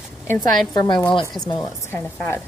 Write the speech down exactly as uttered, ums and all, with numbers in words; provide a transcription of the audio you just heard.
Inside for my wallet, because my wallet's kind of fat.